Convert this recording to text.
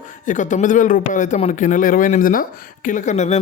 ఇక 9,000 రూపాయలు అయితే మనకి ఈ నెల 28న కీలక నిర్ణయం.